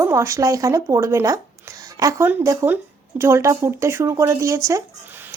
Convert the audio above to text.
মশলা এখানে পড়বে না। এখন দেখুন ঝোলটা ফুটতে শুরু করে দিয়েছে।